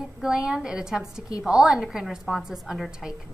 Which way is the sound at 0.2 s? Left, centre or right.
Centre.